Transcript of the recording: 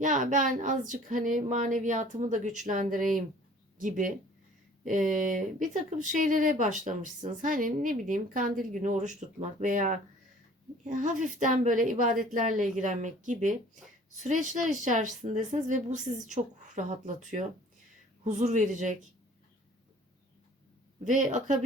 Ya ben azıcık hani maneviyatımı da güçlendireyim gibi bir takım şeylere başlamışsınız. Hani ne bileyim kandil günü oruç tutmak veya hafiften böyle ibadetlerle ilgilenmek gibi süreçler içerisindesiniz ve bu sizi çok rahatlatıyor. Huzur verecek ve akabinde.